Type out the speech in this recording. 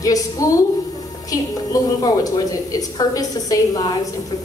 Your school, keep moving forward towards it. Its purpose to save lives and prevent.